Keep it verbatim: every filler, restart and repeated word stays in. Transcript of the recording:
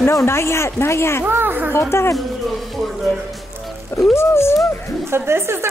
No, not yet, not yet. Hold on. Ooh. So this is the